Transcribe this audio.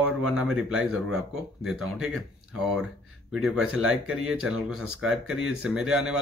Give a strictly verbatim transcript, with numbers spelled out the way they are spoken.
और वरना मैं रिप्लाई ज़रूर आपको देता हूँ, ठीक है। और वीडियो को ऐसे लाइक करिए, चैनल को सब्सक्राइब करिए, जिससे मेरे आने वाले।